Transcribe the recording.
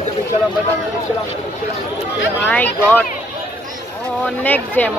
মাই god, অনেক jam.